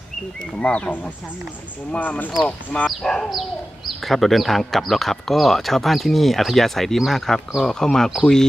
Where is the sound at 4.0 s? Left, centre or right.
Centre.